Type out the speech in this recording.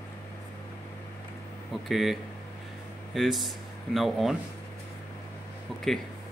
Okay, is now on. Okay.